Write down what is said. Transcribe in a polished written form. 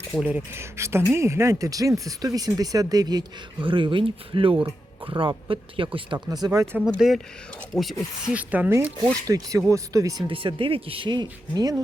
Кольорі. Штани, гляньте, джинси 189 гривень, Фльор Крапет, якось так називається модель. Ось ці штани коштують всього 189 і ще й мінус.